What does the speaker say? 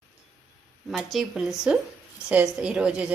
మజ్జిగ పులుసు చేస్తా ఈరోజు.